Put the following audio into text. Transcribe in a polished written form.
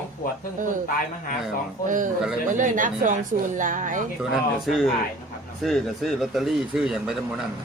ขวดซึ่งคนตายมาหาสองคน เออ ก็เลยหนัก20หลาย ตัวนั้นก็ซื้อ นะครับ ซื้อก็ซื้อลอตเตอรี่ซื้ออย่างไปทั้งหมดนั่น